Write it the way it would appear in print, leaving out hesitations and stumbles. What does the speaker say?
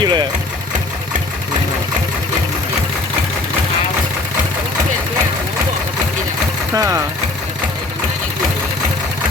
อยู่เลย เปลี่ยนแค่หัวบอกกับพี่เนี่ย อ่า ไอ้ข้างหน้ายังอยู่เลย